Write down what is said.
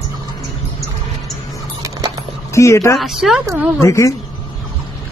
কি এটা? আসো তোমার দেখি।